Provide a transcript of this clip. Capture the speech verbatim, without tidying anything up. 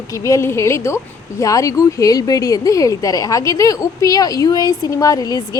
ಕಿವಿಯಲ್ಲಿ ಹೇಳಿದ್ದು, ಯಾರಿಗೂ ಹೇಳಬೇಡಿ ಎಂದು ಹೇಳಿದ್ದಾರೆ. ಹಾಗಿದ್ರೆ ಉಪ್ಪಿಯ U I cinema ರಿಲೀಸ್ಗೆ.